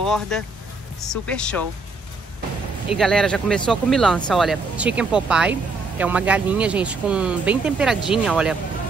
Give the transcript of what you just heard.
Borda, super show. E galera, já começou a comilança, olha. Chicken Popeye, é uma galinha, gente, com bem temperadinha, olha.